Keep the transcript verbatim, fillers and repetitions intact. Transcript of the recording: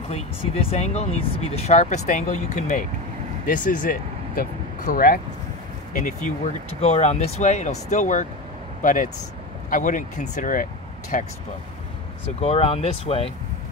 See, this angle needs to be the sharpest angle you can make. This is it, the correct. And if you were to go around this way, it'll still work, but it's, I wouldn't consider it textbook. So go around this way.